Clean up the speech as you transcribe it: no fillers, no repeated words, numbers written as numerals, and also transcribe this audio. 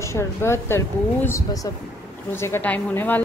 शरबत, तरबूज, बस अब रोज़े का टाइम होने वाला।